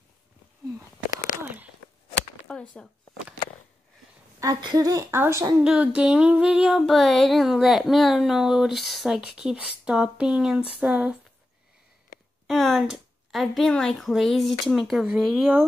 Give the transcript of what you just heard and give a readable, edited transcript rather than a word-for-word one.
Oh my god. Okay, so I was trying to do a gaming video, but it didn't let me. I don't know, it would just like keep stopping and stuff. And I've been like lazy to make a video.